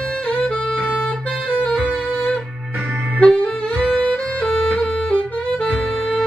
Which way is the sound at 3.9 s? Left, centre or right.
Centre.